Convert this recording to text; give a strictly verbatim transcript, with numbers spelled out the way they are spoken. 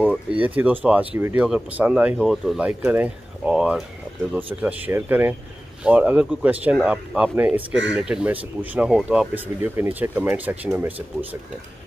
तो ये थी दोस्तों आज की वीडियो। अगर पसंद आई हो तो लाइक करें और अपने दोस्तों के साथ शेयर करें। और अगर कोई क्वेश्चन आप आपने इसके रिलेटेड मेरे से पूछना हो तो आप इस वीडियो के नीचे कमेंट सेक्शन में मेरे से पूछ सकते हैं।